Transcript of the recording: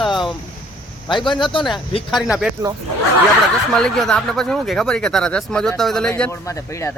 ભાઈબંધ હતો ને ભિખારીના પેટનો, એ આપણા ચશ્મા લઈ ગયો તો આપણે પછી શું કે ખબર કે તારા ચશ્મા જોતા હોય તો લઈ જાય. રોડ માથે પડ્યા.